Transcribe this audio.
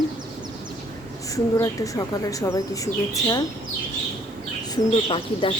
সুন্দর একটা সকালের সবাইকে শুভেচ্ছা। সুন্দর পাখির ডাক।